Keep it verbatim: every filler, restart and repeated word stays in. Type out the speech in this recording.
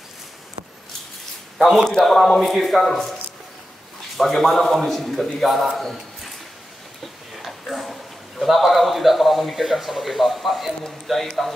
Kamu tidak pernah memikirkan bagaimana kondisi ketiga anakmu. Kenapa kamu tidak pernah memikirkan sebagai bapak yang mempunyai tanggung